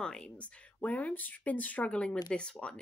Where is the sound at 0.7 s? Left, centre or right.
Left.